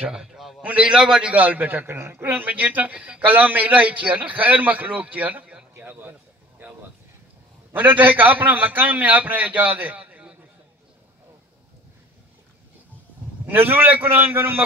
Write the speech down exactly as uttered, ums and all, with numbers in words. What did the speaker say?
उनके अलावा दी गाल बैठा करना। कुरान मजीद ता कलाम इलाही थिया ना, खैर मखलूक थिया ना। उन्हें तो एक अपना मकाम है, अपना एजाज है। नज़ूल कुरान।